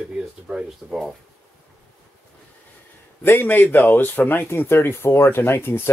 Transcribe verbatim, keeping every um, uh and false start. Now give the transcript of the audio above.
Is the brightest of all. They made those from nineteen thirty-four to nineteen seventy.